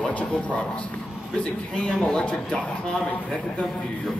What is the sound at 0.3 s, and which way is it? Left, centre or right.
A man's voice, centre.